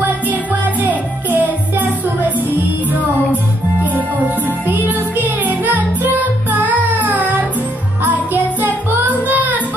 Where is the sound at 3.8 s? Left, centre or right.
Right.